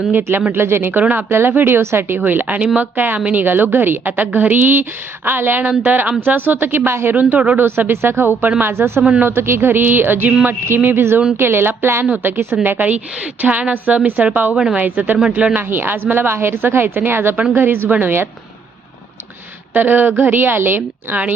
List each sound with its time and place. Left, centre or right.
0.1 s a woman's voice: right
7.2 s a woman's voice: right
7.6 s a woman's voice: right
9.0 s a woman's voice: centre
9.2 s a woman's voice: right
12.6 s a woman's voice: right
14.5 s speech: centre
14.8 s a woman's voice: right
17.8 s a woman's voice: right
19.7 s a woman's voice: right